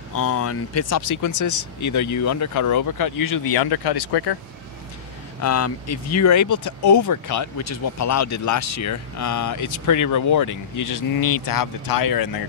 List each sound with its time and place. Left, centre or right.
0.3 s speech: left
5.4 s speech: left